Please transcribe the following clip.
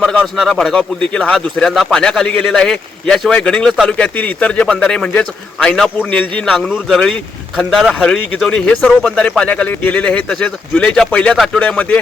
मार्गावर असणारा भडगाव पूल देखील हा दुसऱ्यांदा पाण्याखाली गेलेला आहे. याशिवाय गडहिंग्लज तालुक्यातील इतर जे बंधारे म्हणजेच ऐनापूर, नेलजी, नांगनूर, जरळी, खंदार, हरळी, गिजवणी हे सर्व बंधारे पाण्याखाली गेलेले आहेत. तसेच जुलैच्या पहिल्याच आठवड्यामध्ये